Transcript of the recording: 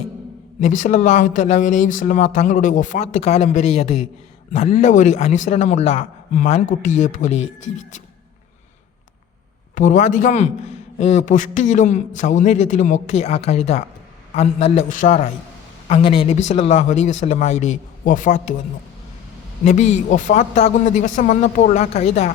നബി സല്ലല്ലാഹു അലൈഹി വസല്ലമ തങ്ങളുടെ വഫാത്ത് കാലം വരെ അത് നല്ല ഒരു അനുസരണമുള്ള മാൻകുട്ടിയെ പോലെ ജീവിച്ചു. പൂർവാധികം പുഷ്ടിയിലും സൗന്ദര്യത്തിലുമൊക്കെ ആ കഴുത നല്ല ഉഷാറായി. അങ്ങനെ നബി സല്ലല്ലാഹു അലൈഹി വസല്ലമയുടെ വഫാത്ത് വന്നു. നബി വഫാത്താകുന്ന ദിവസം വന്നപ്പോൾ ആ കഴുത